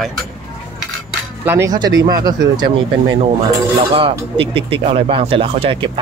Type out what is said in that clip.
ร้านนี้เขาจะดีมากก็คือจะมีเป็นเมนูมาเราก็ติ๊กติ๊กติ๊กเอาอะไรบ้างเสร็จแล้วเขาจะเก็บ